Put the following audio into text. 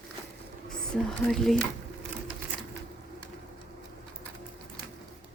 Взагалі.